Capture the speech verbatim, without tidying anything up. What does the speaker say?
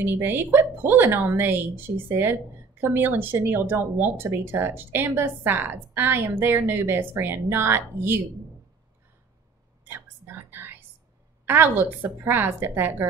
Bee, quit pulling on me, she said. Camille and Chenille don't want to be touched. And besides, I am their new best friend, not you. That was not nice. I looked surprised at that girl.